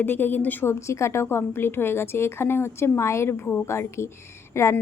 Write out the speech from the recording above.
এদিকে কিন্তু সবজি কাটাও কমপ্লিট হয়ে গেছে। এখানে হচ্ছে মায়ের ভোগ আর কি রান্না।